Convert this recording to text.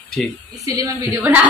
ठीक। इसीलिए मैं वीडियो बना।